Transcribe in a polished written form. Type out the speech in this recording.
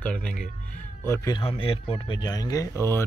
कर देंगे और फिर हम एयरपोर्ट पे जाएंगे। और।